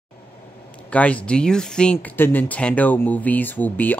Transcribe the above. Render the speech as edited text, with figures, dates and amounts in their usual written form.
Guys, do you think the Nintendo movies will be